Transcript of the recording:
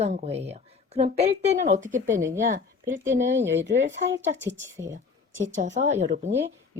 거예요. 그럼 뺄 때는 어떻게 빼느냐? 뺄 때는 얘를 살짝 제치세요. 제쳐서 여러분이